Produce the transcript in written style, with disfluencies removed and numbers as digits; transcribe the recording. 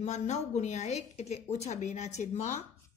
9 ગુણ્યા 1 એટલે ઓછા 2ના છેદમાં.